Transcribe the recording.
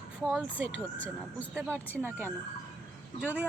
ফল set হচ্ছে না, বুঝতে পারছি না কেন। যদি